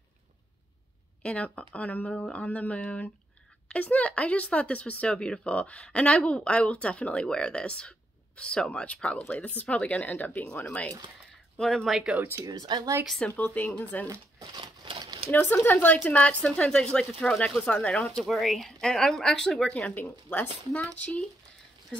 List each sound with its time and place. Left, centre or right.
1.2 s speech: left
11.5 s speech: centre
12.4 s speech: right
13.3 s speech: left
15.3 s speech: left; by 17.7 s centre
18.0 s speech: centre
19.7 s speech: left